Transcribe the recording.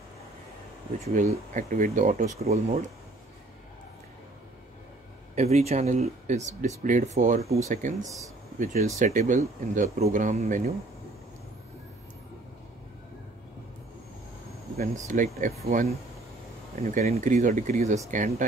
which will activate the auto scroll mode. Every channel is displayed for 2 seconds, which is settable in the program menu. You can select F1 and you can increase or decrease the scan time.